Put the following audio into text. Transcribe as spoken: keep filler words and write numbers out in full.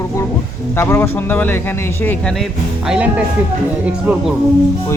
করবো। তারপর আবার সন্ধ্যাবেলা এখানে এসে এখানের আইল্যান্ডটা এক্সপ্লোর করবো। ওই।